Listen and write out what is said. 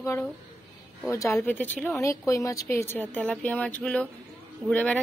করো, ও জাল পেতেছিল, অনেক কই মাছ পেয়েছে, আর তেলাপিয়া মাছগুলো ঘুরে বেড়াচ্ছে।